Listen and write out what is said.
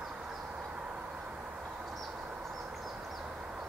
(no speech)